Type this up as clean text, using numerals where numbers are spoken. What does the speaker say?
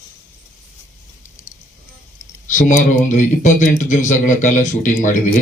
ಸುಮಾರು ಒಂದು 28 ದಿವಸಗಳ ಕಾಲ ಶೂಟಿಂಗ್ ಮಾಡಿದ್ವಿ.